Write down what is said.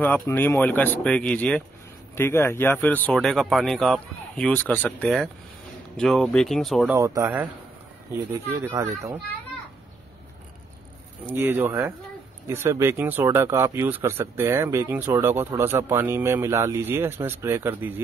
आप नीम ऑयल का स्प्रे कीजिए, ठीक है, या फिर सोडे का पानी का आप यूज़ कर सकते हैं। जो बेकिंग सोडा होता है, ये देखिए दिखा देता हूँ, ये जो है इसमें बेकिंग सोडा का आप यूज़ कर सकते हैं। बेकिंग सोडा को थोड़ा सा पानी में मिला लीजिए, इसमें स्प्रे कर दीजिए।